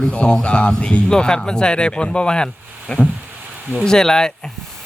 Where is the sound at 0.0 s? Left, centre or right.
Centre.